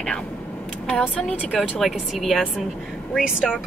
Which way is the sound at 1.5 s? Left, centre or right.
Centre.